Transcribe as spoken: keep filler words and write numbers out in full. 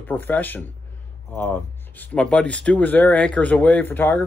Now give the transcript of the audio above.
Profession. Uh, my buddy Stu was there, Anchors Away Photography.